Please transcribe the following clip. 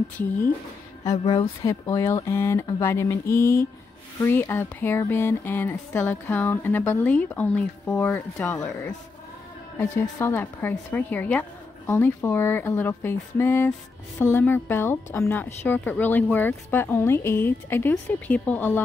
Tea, a rose hip oil and vitamin E, free of paraben and silicone, and I believe only $4. I just saw that price right here. Yep, only for a little face mist. Slimmer belt. I'm not sure if it really works, but only $8. I do see people a lot.